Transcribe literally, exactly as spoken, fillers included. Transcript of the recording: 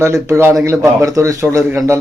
ഇപ്പോഴാണെങ്കിലും പമ്പരത്തോട് ഇഷ്ടമുള്ളവർ കണ്ടാൽ.